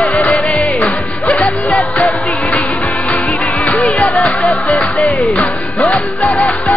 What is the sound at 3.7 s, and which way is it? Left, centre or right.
Music, left.